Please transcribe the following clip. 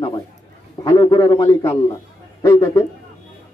না ভাই, ভালো করার মালিক আল্লাহ। এই দেখেন।